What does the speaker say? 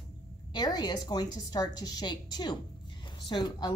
area is going to start to shake too. So a